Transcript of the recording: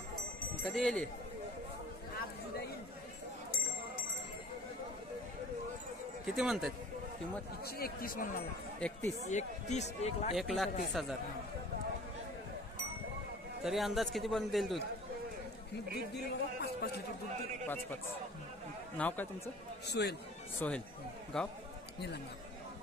कधी येईल? किती म्हणतायत किंमत? 31 म्हणणार. 31? 31, 1 लाख. 1,30,000. तरी अंदाज किती पर्यंत देईल दूध? दूध देईल बघा, 5-5 लिटर दूध देईल. 5-5. नाव काय तुमचं? सोहेल. सोहेल. गाव? निलंगा.